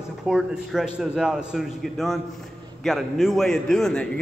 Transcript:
It's important to stretch those out as soon as you get done. You got a new way of doing that. You're